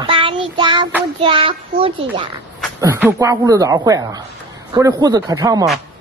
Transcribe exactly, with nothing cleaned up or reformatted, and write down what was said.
把你家不加胡子呀？刮胡子刀坏了，我这胡子可长吗？